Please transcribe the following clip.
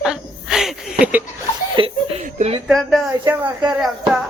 तर मित्रांनो, अशा प्रकारे आमचा.